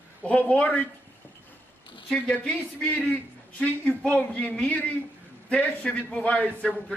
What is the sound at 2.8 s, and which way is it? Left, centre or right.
A man's voice, centre.